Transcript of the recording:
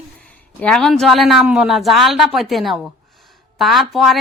এখন জলে নামবো না, জালটা পেতে নেবো, তারপরে।